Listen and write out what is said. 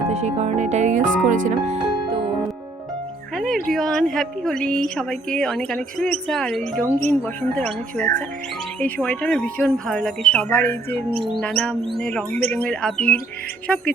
তো সেই কারণে এটা রিলস করেছিলাম। তো hello everyone, happy Holi সবাইকে, অনেক অনেক শুভেচ্ছা আর এই রঙিন বসন্তের অনেক শুভেচ্ছা। এই সময়টা আমার ভীষণ ভালো লাগে, সবার এই যে নানা রং বেরঙের আবির সব কিছু।